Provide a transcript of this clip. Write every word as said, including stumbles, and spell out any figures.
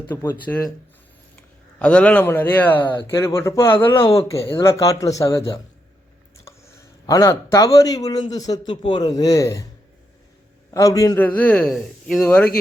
செத்து போச்சு. அதெல்லாம் நம்ம நிறையா கேள்விப்பட்டிருப்போம். அதெல்லாம் ஓகே, இதெல்லாம் காட்டில் சகஜம். ஆனால் தவறி விழுந்து செத்து போகிறது அப்படின்றது இது வரைக்கும்.